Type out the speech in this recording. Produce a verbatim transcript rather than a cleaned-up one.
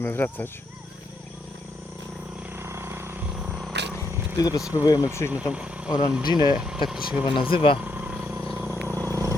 Wracać. I teraz spróbujemy przyjść na tą Oranginę, tak to się chyba nazywa.